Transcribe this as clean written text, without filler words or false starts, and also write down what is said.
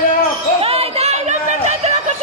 Dai, dai, non perdete la.